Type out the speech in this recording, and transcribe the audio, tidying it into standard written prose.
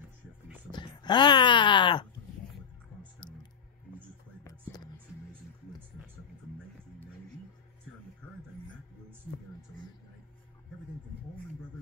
Ah!